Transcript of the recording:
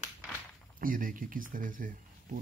ये देखिए किस तरह से।